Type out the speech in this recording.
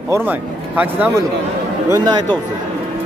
Hormang. Qanchadan bo'ldi bu? 10dan aytyapsiz.